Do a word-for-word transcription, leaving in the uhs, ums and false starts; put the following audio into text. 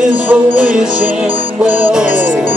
Is for wishing well.